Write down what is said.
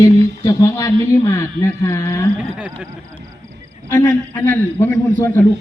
เป็นเจ้าของร้านมินิมาร์ทนะคะ อันนั้นว่าเป็นหุ้นส่วนกับลูก